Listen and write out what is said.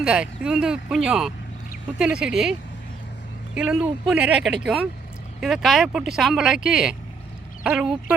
இது வந்து கொஞ்சம் முத்தின செடி. இதில் வந்து உப்பு நிறையா கிடைக்கும். இதை காய போட்டு சாம்பலாக்கி அதில் உப்பு.